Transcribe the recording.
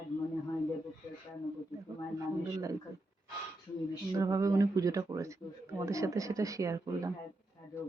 মনে হয় দেবপ্রিয় প্রাণপতি তোমার দেখো খুব নামের সুন্দর লাগছে, সুন্দরভাবে উনি পুজোটা করেছেন, তোমাদের সাথে সেটা শেয়ার করলাম। সাধক।